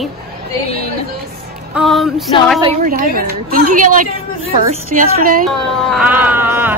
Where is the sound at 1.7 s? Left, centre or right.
Centre.